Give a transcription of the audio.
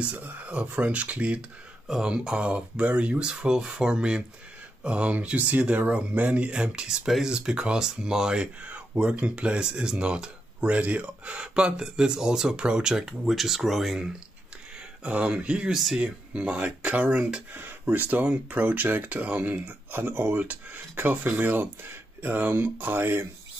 French cleat are very useful for me. You see there are many empty spaces because my working place is not ready, but this is also a project which is growing. Here you see my current restoring project, an old coffee mill. I